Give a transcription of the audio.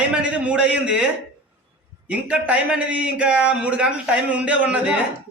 Time అనేది 3 అయ్యింది. ఇంకా టైం అనేది ఇంకా 3 గంటల టైం ఉండే ఉన్నది.